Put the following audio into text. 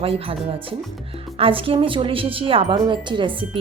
সবাই ভালো আছেন। আজকে আমি চলে এসেছি আবারও একটি রেসিপি।